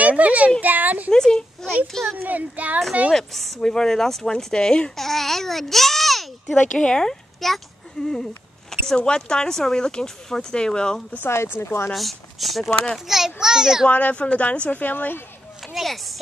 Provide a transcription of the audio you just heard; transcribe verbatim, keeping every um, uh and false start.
I put him down. Lizzie. I put him down. Clips. We've already lost one today. Do you like your hair? Yeah. So what dinosaur are we looking for today, Will, besides an iguana? Is iguana, is iguana from the dinosaur family? Yes.